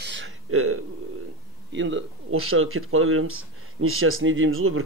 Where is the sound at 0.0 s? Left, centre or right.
Right.